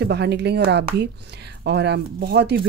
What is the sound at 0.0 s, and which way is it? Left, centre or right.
Speech, right.